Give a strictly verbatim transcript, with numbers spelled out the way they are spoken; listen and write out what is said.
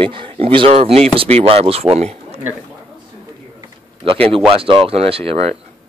Reserve Need for Speed Rivals for me. Okay. I can't do Watch Dogs, none of that shit yet, right?